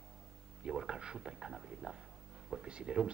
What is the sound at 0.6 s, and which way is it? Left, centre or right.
Speech, centre.